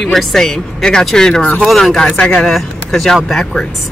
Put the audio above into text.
We were saying, I got to turn it around. Hold on, guys. I gotta, because y'all backwards.